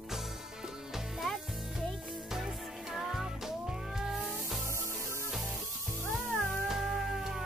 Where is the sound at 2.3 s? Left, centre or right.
Centre.